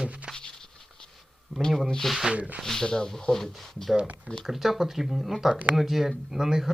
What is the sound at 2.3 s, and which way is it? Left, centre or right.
Speech, right.